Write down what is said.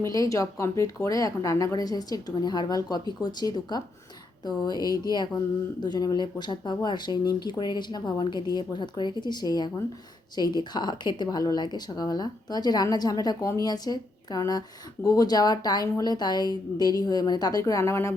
মিলেই job complete করে এখন রান্নাঘরে এসেছি, একটুখানি হার্বাল কফি করছি 2 কাপ। তো এই দিয়ে এখন দুজনে মিলে প্রসাদ পাবো। আর সেই নিমকি করে রেখেছিলাম, ভগবানকে দিয়ে প্রসাদ করে রেখেছি, সেই এখন সেই দিয়ে খেতে ভালো লাগে সকালবেলা। তো আজ রান্নার ঝামেলাটা কমই আছে, কেননা গোগো যাওয়ার টাইম হলে তাই দেরি হয়ে, মানে তাড়াতাড়ি করে রান্নাবান্না।